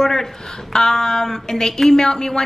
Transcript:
Ordered, and they emailed me one.